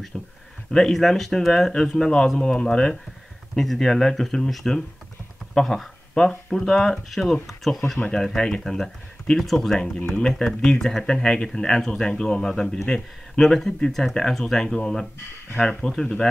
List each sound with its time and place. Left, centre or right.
0.1 s speech: centre
9.8 s speech: centre